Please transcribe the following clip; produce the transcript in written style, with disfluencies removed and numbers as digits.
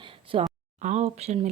So ಆ option ಮೇಲೆ.